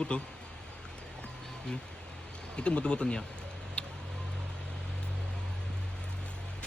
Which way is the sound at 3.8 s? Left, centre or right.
Left.